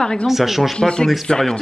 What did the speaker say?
Par exemple, Ça change pas ton expérience.